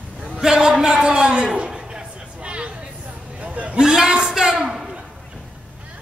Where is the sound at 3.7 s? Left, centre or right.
Centre.